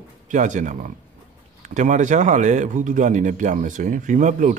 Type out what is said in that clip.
ပြချင်တာပါ။ဒီမှာတခြားဟာလည်းအဖူးသုတအနေနဲ့ပြမယ်ဆိုရင် remap လုပ်။